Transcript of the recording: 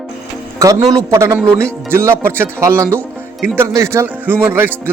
కర్నూలు పట్టణంలోని జిల్లా పరిషత్ హాల్ నందు international human rights.